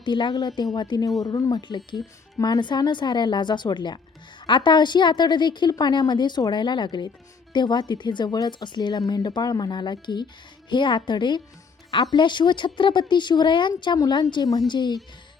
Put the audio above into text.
लागलं तेव्हा तिने ओरडून म्हटलं की माणसानं साऱ्या लाजा सोडल्या, आता अशी आतडं देखील पाण्यामध्ये सोडायला लागलेत. तेव्हा तिथे जवळच असलेला मेंढपाळ म्हणाला की हे आतडे आपल्या शिवछत्रपती शिवरायांच्या मुलांचे म्हणजे.